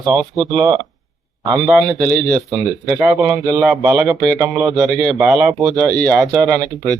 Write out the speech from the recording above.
సంస్కృతిలో అందాన్ని తెలియజేస్తుంది. శ్రీకాకుళం జిల్లా బలగపీఠంలో జరిగే బాలాపూజ ఈ ఆచారానికి.